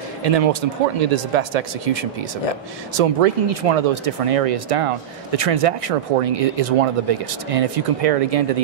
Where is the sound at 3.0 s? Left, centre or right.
Right.